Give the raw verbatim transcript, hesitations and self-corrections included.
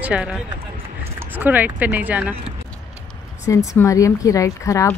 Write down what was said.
बेचारा, इसको राइड पे नहीं जाना। सिंस मरियम की राइड ख़राब।